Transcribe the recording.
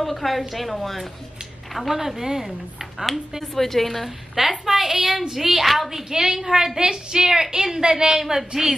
What cars Jana want? I want a Benz. This is with Jana. That's my AMG. I'll be getting her this year in the name of Jesus.